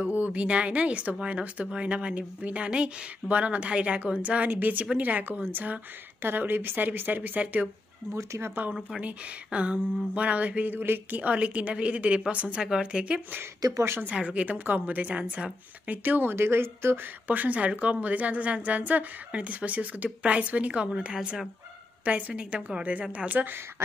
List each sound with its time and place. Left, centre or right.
0.0 s a woman's voice: right
8.1 s speech: right
9.0 s a woman's voice: right
10.7 s a woman's voice: right
12.6 s a woman's voice: centre
13.7 s speech: right
14.0 s a woman's voice: right
16.3 s speech: right
17.3 s a woman's voice: right